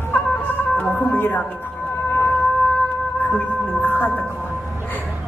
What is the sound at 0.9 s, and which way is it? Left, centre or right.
Music, left.